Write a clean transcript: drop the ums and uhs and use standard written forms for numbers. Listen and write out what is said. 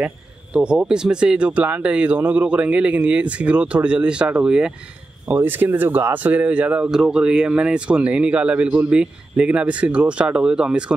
तो होप इसमें से जो प्लांट है ये दोनों ग्रो करेंगे, लेकिन ये इसकी ग्रोथ थोड़ी जल्दी स्टार्ट हो गई है और इसके अंदर जो घास वगैरह ज़्यादा ग्रो कर गई है। मैंने इसको नहीं निकाला बिल्कुल भी, लेकिन अब इसकी ग्रोथ स्टार्ट हो गई तो हम इसको।